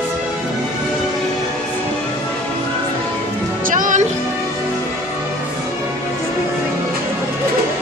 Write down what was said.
John.